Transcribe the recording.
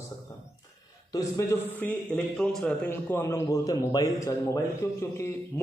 सकता। तो इसमें जो फ्री इलेक्ट्रॉन्स रहते हैं इनको हम लोग बोलते हैं mobile charge. Mobile क्यों? क्योंकि।